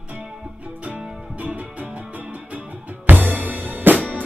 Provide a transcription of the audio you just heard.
(no speech)